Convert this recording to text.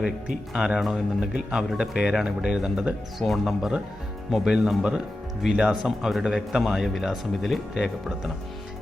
വ്യക്തി ആരാണോ എന്നുണ്ടെങ്കിൽ അവരുടെ പേരാണ് ഇവിടെ എഴുതേണ്ടത്. Phone number, mobile number, വിലാസം, അവരുടെ വ്യക്തമായ വിലാസം ഇതിൽ രേഖപ്പെടുത്തണം.